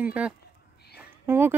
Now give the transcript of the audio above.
ఇంకా. నువ్వు.